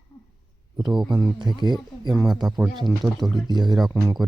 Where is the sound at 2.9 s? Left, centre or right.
Centre.